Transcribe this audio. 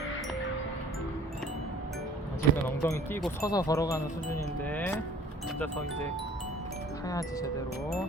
아직은 엉덩이 끼고 서서 걸어가는 수준인데 앉아서 이제 가야지 제대로.